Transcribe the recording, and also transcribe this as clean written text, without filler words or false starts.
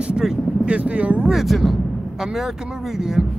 Street is the original American Meridian.